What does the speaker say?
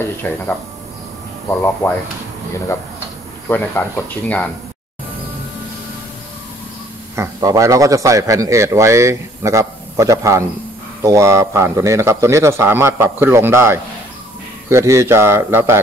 เฉยๆนะครับ ก็ล็อกไว้อย่างนี้นะครับ ช่วยในการกดชิ้นงาน ต่อไปเราก็จะใส่แผ่นเอทไว้นะครับก็จะผ่านตัวนี้นะครับตัวนี้จะสามารถปรับขึ้นลงได้ เพื่อที่จะแล้วแต่